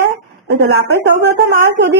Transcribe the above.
તો ચલો, આપણે સૌપ્રથમ આર શોધી.